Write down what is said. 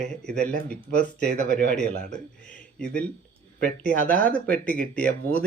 ഇതെല്ലാം big boss ചെയ്ത പരിപാടികളാണ്. ഇതിൽ പെട്ടി അതാത് പെട്ടി കിട്ടിയ 3.